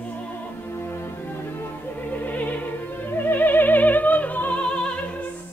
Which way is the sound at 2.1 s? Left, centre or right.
Left.